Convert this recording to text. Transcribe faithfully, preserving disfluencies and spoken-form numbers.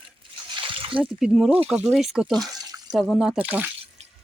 Знаєте, підмуровка близько, то та вона така.